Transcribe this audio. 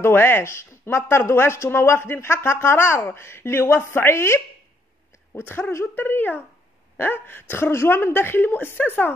طردوهاش، ما طردوهاش، نتوما واخدين بحقها قرار اللي هو صعيب وتخرجوا الدريه، ها تخرجوها من داخل المؤسسة.